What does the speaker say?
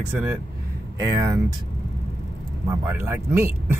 In it, and my body liked meat.